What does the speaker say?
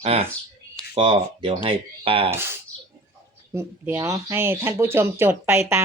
อ่ะ ก็เดี๋ยวให้ป้า เดี๋ยวให้ท่านผู้ชมจดไปตาม